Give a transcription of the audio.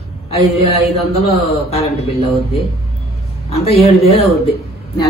500 current bill అవుద్ది. అంతా 7,000 అవుద్ది.